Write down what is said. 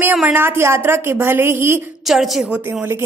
में अमरनाथ यात्रा के भले ही चर्चे होते हों, लेकिन।